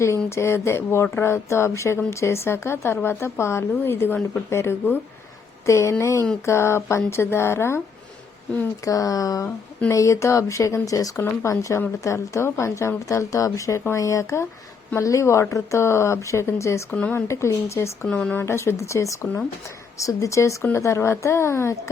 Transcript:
Clean అదే వాటర్తో అభిషేకం చేశాక తర్వాత పాలు, ఇదిగోండి ఇప్పుడు పెరుగు, తేనె, ఇంకా పంచదార, ఇంకా నెయ్యితో అభిషేకం చేసుకున్నాం పంచామృతాలతో. పంచామృతాలతో అభిషేకం అయ్యాక మళ్ళీ వాటర్తో అభిషేకం చేసుకున్నాం, అంటే క్లీన్ చేసుకున్నాం అనమాట, శుద్ధి చేసుకున్నాం. శుద్ధి చేసుకున్న తర్వాత.